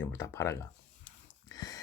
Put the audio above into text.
다 팔아가.